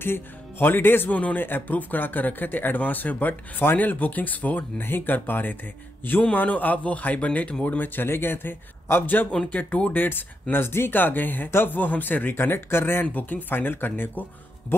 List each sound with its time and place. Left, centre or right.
0.0 s speech: left
1.1 s speech: left
4.8 s speech: left
13.0 s speech: left